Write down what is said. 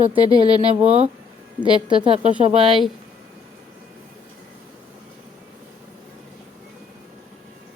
ঢেলে নেব। দেখতে থাকো সবাই।